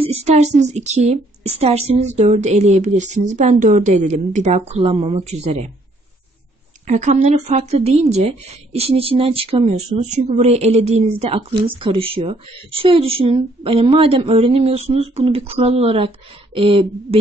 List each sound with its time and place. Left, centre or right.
0.0 s a woman's voice: right
6.9 s a woman's voice: right